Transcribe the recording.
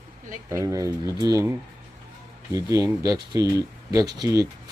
Electric. 아니면 you doing next week.